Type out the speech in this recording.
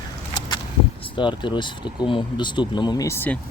Стартер ось в такому доступному місці.